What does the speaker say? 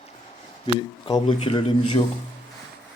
Bir kablo kirliliğimiz yok.